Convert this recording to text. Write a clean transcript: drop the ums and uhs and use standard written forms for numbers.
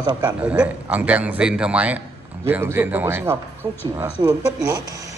Rào cản lớn nhất anten zin theo máy, anten zin theo máy. Sinh học không chỉ là xu hướng tất yếu.